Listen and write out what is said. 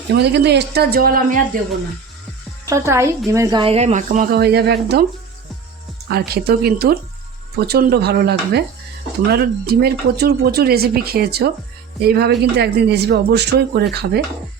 এর মধ্যে কিন্তু এক্সট্রা জল আমি আর দেবো না, তাই ডিমের গায়ে গায়ে মাখা মাখা হয়ে যাবে একদম। আর খেতেও কিন্তু প্রচণ্ড ভালো লাগবে। তোমরা তো ডিমের প্রচুর প্রচুর রেসিপি খেয়েছো, এইভাবে কিন্তু একদিন রেসিপি অবশ্যই করে খাবে।